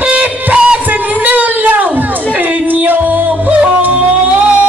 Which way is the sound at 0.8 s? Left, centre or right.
Right.